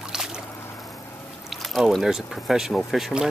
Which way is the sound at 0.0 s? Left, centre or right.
Centre.